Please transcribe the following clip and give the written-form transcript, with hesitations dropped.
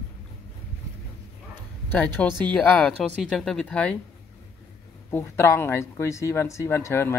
ចៃឈរស៊ីអើឈរស៊ីចឹងទៅវិថីពោះត្រង់ហើយអង្គុយស៊ីបានស៊ីបានច្រើន។